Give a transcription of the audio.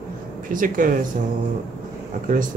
Physical에서 아킬레스.